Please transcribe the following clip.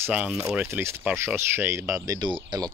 Sun or at least partial shade, but they do a lot.